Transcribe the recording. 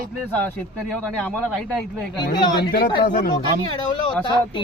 इथले शेतकरी आहोत आणि आम्हाला राईट आहे इथलं हे करायचं. जनतेला त्रास आहे ना. लोकांनी अडवलं होता. असं.